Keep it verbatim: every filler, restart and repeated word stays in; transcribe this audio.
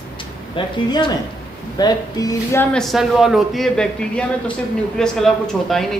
Bacteria में bacteria में cell wall होती है। बैक्टीरिया में तो सिर्फ न्यूक्लियस के अलावा कुछ होता ही नहीं।